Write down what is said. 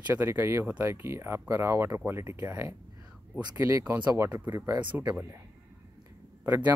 अच्छा तरीका ये होता है कि आपका raw water quality क्या है, उसके लिए कौन सा water purifier suitable है। For example.